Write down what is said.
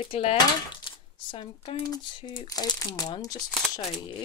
The glare. So I'm going to open one just to show you.